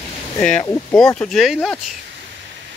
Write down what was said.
O porto de Eilat.